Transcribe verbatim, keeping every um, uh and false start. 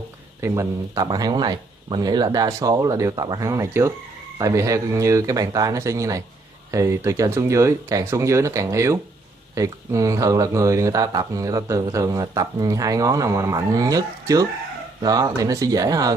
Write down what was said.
Thì mình tập bằng hai ngón này. Mình nghĩ là đa số là đều tập bằng hai ngón này trước, tại vì theo như cái bàn tay nó sẽ như này, thì từ trên xuống dưới, càng xuống dưới nó càng yếu. Thì thường là người người ta tập, người ta thường thường là tập hai ngón nào mà mạnh nhất trước đó thì nó sẽ dễ hơn.